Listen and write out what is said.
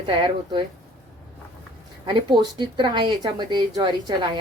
तयार होतोय आणि पौष्टिक तर आहे याच्यामध्ये, ज्वारीच्या लाह्या.